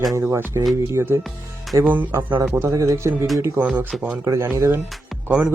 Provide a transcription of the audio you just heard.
জানিয়ে দেবো আজকের এই ভিডিওতে। এবং আপনারা কোথা থেকে দেখছেন ভিডিওটি কমেন্ট বক্সে কমেন্ট করে জানিয়ে দেবেন। কমেন্ট।